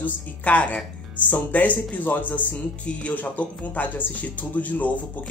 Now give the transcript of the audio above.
E, cara, são 10 episódios assim que eu já tô com vontade de assistir tudo de novo, porque